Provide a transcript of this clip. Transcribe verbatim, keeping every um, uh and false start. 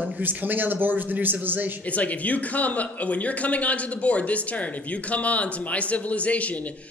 Who's coming on the board with the new civilization. It's like if you come, when you're coming onto the board this turn, if you come on to my civilization,